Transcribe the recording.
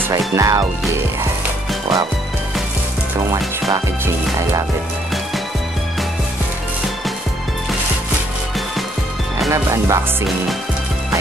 Right now, yeah. Wow. Too much packaging. I love it. I love unboxing.